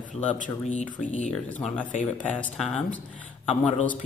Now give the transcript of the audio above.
I've loved to read for years. It's one of my favorite pastimes. I'm one of those people.